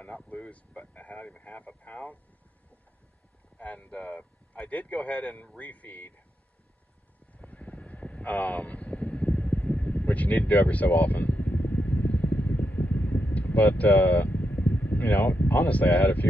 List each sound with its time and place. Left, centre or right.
0.0 s speech: left
3.5 s speech: left
7.3 s vehicle: left